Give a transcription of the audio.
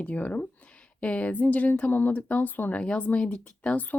Ediyorum. Zincirini tamamladıktan sonra yazmaya diktikten sonra.